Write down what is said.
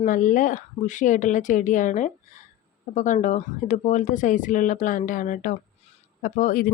നല്ല ബുഷിയായിട്ടുള്ള ചെടിയാണ്. അപ്പോൾ കണ്ടോ, ഇതുപോലത്തെ സൈസിലുള്ള പ്ലാന്റ് ആണ് കേട്ടോ. അപ്പോൾ ഇതിന്.